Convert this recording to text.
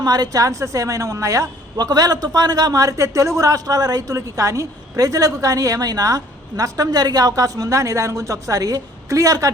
మారే ఛాన్సెస్ ఏమైనా ఉన్నాయా? ఒకవేళ తుఫానుగా మారితే తెలుగు రాష్ట్రాల రైతులకి కానీ ప్రజలకు కానీ ఏమైనా నష్టం జరిగే అవకాశం ఉందా అనే దాని గురించి ఒకసారి క్లియర్ కట్.